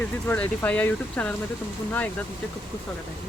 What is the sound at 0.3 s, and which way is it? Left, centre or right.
Speech, centre.